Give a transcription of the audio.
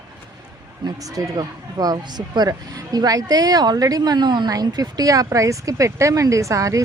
Next ఇదిగో, wow, super. ఇవైతే already మనం 950 ఆ ప్రైస్కి పెట్టామండి సారీస్.